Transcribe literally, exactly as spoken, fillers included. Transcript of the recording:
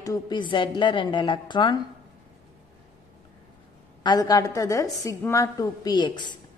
Two B ஜெட்ல ரெண்டு electron. அதுக்கு அடுத்தது sigma two B X.